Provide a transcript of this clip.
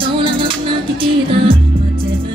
Ikaw lang ang nakikita.